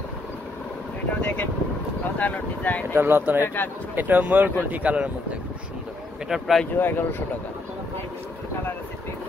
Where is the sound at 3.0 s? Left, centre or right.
Right.